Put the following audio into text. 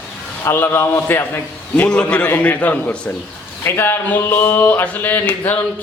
আল্লাহর রহমতে আপনি মূল্য কিরকম নির্ধারণ করছেন? এটার মূল্য আসলে নির্ধারণ।